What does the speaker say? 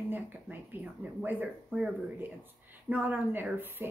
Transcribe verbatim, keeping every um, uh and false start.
Neck, it might be on their, whether, wherever it is, not on their face.